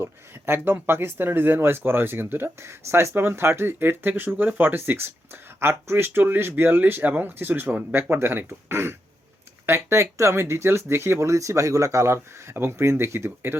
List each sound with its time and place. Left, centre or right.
0.0 s speech: right